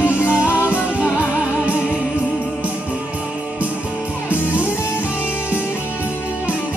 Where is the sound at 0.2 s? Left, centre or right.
Right.